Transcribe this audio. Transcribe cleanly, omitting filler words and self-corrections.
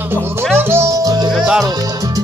Se soltaron.